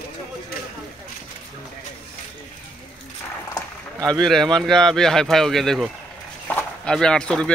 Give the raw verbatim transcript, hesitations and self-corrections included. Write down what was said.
अभी रहमान का अभी हाई फाई हो गया देखो, अभी आठ सौ रुपये।